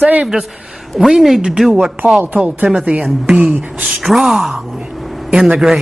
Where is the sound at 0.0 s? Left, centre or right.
Right.